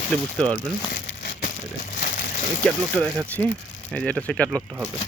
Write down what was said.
বুঝতে পারবেন। আমি ক্যাটলগটা দেখাচ্ছি, এই যে এটা হচ্ছে ক্যাটলগটা হবে।